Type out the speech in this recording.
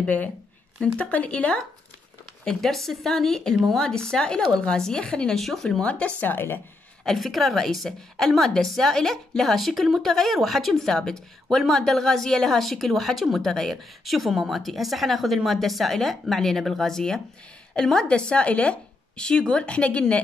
ننتقل إلى الدرس الثاني، المواد السائلة والغازية. خلينا نشوف المادة السائلة. الفكرة الرئيسة: المادة السائلة لها شكل متغير وحجم ثابت، والمادة الغازية لها شكل وحجم متغير. شوفوا ماماتي، هسه حناخذ المادة السائلة، ما علينا بالغازية. المادة السائلة شو يقول؟ إحنا قلنا.